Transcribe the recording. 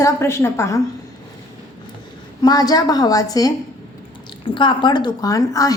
दुसरा प्रश्न पहा. माझ्या भावाचे कापड दुकान आहे.